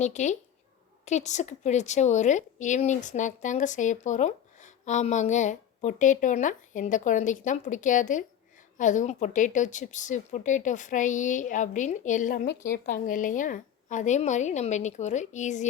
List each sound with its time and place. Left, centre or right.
0.0 s a woman's voice: left